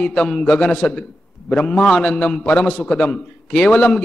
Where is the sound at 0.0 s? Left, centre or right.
Centre.